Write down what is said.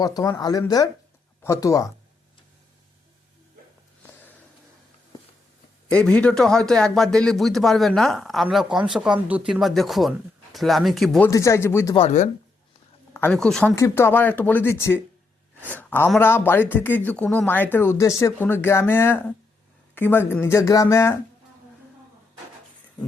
বর্তমান আলেমদের ফতোয়া। এই ভিডিওটা হয়তো একবার দেখলে বুঝতে পারবেন না, আমরা কমসে কম 2-3 বার দেখুন, তাহলে আমি কি বলতে চাইছি বুঝতে পারবেন। আমি খুব সংক্ষিপ্ত আবার একটু বলে দিচ্ছি। আমরা বাড়ি থেকে যদি কোনো মায়েতের উদ্দেশ্যে কোনো গ্রামে কিংবা নিজের গ্রামে।